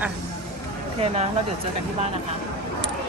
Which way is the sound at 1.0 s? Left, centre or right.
Right.